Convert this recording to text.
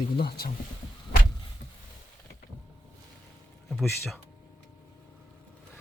이구나 참. 보시죠.